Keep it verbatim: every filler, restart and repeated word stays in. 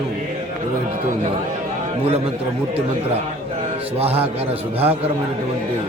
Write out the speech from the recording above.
నిర్వహించుతూ ఉన్నారు. మూలమంత్ర, మూర్తి మంత్ర, స్వాహాకార సుధాకరమైనటువంటి.